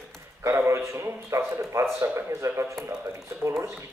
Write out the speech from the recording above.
Կառավարությունում ստացել է բացասական եզրակացություն նախագիծը, բոլորս։